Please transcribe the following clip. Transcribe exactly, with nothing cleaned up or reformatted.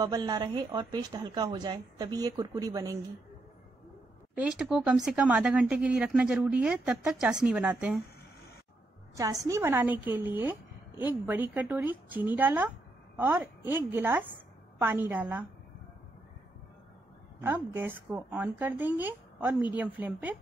Bubble ना रहे और पेस्ट हल्का हो जाए, तभी ये कुरकुरी बनेंगी। पेस्ट को कम से कम आधा घंटे के लिए रखना जरूरी है। तब तक चाशनी बनाते हैं। चाशनी बनाने के लिए एक बड़ी कटोरी चीनी डाला और एक गिलास पानी डाला। अब गैस को ऑन कर देंगे और मीडियम फ्लेम पे।